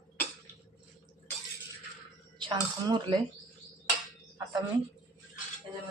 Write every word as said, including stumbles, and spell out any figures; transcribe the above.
छानसं मुरले. आता मी.